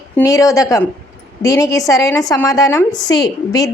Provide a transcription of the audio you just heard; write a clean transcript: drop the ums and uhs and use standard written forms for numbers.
నిరోధకం. దీనికి సరైన సమాధానం సి. బి.